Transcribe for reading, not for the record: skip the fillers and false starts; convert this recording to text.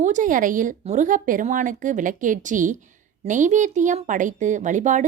பூஜை அறையில் முருகப்பெருமானுக்கு விளக்கேற்றி நெய்வேத்தியம் படைத்து வழிபாடு.